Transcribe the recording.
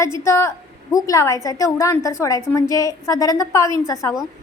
जिथं हुक लावायचं आहे तेवढं अंतर सोडायचं, म्हणजे साधारणतः पाव इंच असावं.